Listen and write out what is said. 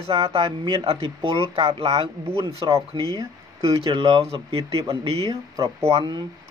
សារតែមានឥទ្ធិពលកើតឡើង4ស្របគ្នា គឺជ្រលងសម្ពាធទាបឥណ្ឌា ប្រព័ន្ធ